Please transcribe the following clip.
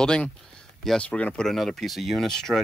Building. Yes, we're going to put another piece of Unistrut